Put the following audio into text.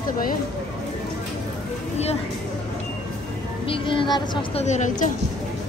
भयो। यो बिग्रिन लाएर सस्तो दिएर रहेछ।